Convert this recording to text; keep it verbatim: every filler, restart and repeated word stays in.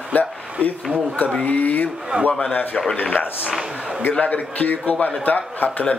لا إثم كبير ومنافع للناس. قال لك كيكو بانتا حق.